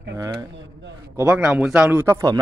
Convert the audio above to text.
Đấy. Có bác nào muốn giao lưu tác phẩm?